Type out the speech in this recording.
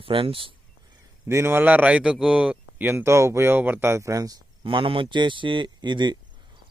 Friends. దీనివల్ల రైతుకు ఎంతో ఉపయోగపడుతుంది ఫ్రెండ్స్. మనం వచ్చేసి ఇది.